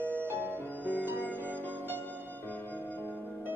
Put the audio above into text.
(no speech)